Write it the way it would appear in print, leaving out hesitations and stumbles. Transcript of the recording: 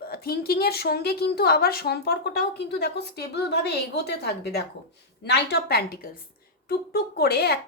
থিঙ্কিংয়ের সঙ্গে কিন্তু আবার সম্পর্কটাও কিন্তু দেখো স্টেবলভাবে এগোতে থাকবে। দেখো, night of pentacles, টুকটুক করে।